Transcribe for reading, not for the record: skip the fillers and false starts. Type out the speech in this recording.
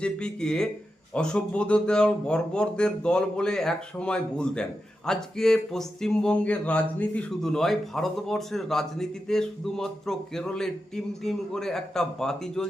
বিজেপিকে অসভ্যদের দল, বর্বরদের দল বলে এক সময় বলতেন। আজকে পশ্চিমবঙ্গের রাজনীতি শুধু নয়, ভারতবর্ষের রাজনীতিতে শুধুমাত্র কেরলের টিম টিম করে একটা বাতি জ্বলছে।